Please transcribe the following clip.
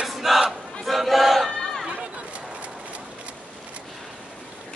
감사합니다.